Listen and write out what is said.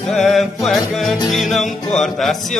A faca que não corta seu.